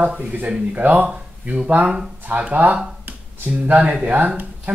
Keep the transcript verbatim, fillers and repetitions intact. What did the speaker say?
Exam이니까요. 유방 자가 진단에 대한.